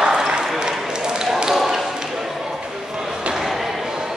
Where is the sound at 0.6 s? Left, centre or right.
Right.